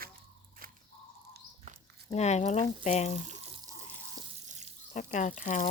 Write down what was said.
ย้ายมาลงแปลง ผักกาดขาว